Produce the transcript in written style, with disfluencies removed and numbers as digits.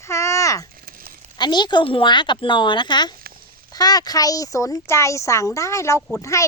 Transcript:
ค่ะ อันนี้คือหัวกับหน่อนะคะ ถ้าใครสนใจสั่งได้เราขุดให้